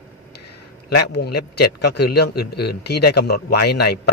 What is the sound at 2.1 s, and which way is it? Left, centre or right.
Speech, left.